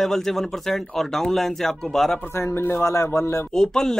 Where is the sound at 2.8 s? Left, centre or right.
Left.